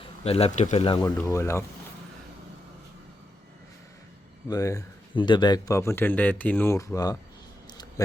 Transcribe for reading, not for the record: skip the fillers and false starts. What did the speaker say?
Laptop எல்லாம் கொண்டு போகலாம். இந்த பேக் பார்ப்போம், 2100 ரூபா.